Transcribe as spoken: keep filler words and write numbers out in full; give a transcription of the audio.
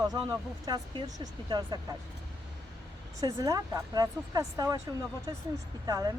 Utworzono wówczas pierwszy szpital zakaźny. Przez lata placówka stała się nowoczesnym szpitalem.